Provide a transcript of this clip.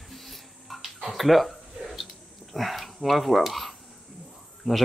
Donc là, on va voir. On n'a